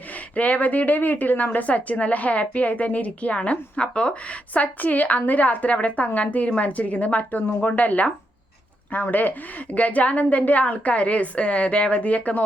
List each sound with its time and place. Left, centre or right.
0.3 s a woman's voice: left